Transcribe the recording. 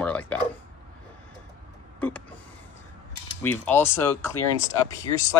Like that. Boop. We've also clearanced up here slightly.